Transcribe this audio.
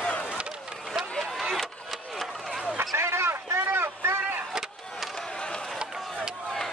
Stay down, stay down, stay down.